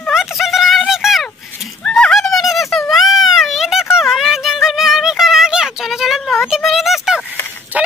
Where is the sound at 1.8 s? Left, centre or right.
Centre.